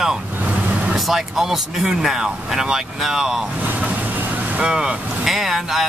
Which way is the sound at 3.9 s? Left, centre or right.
Right.